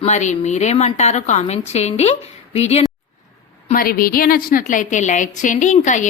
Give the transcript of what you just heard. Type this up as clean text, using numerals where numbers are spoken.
మరి మీరేమంటారో కామెంట్ చేయండి. వీడియో నచ్చినట్లయితే లైక్ చేయండి. ఇంకా.